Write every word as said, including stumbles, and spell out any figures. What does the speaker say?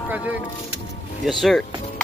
Yes, sir.